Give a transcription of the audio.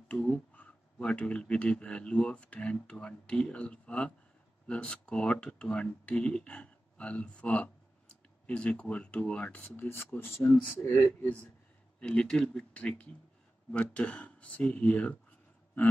2, what will be the value of tan 20 alpha plus cot 20 alpha is equal to what? So this question is a little bit tricky, but see here.